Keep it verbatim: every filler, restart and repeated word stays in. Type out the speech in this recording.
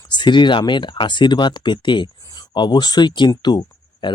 শ্রীরামের আশীর্বাদ পেতে অবশ্যই কিন্তু।